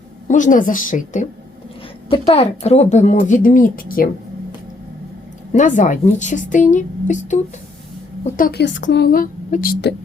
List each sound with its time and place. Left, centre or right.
0.3 s a woman's voice: left
5.5 s a woman's voice: left